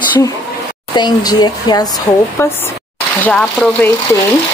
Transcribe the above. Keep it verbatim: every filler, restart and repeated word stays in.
Estendi aqui as roupas. Já aproveitei.